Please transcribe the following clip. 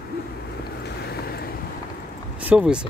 Все высохло.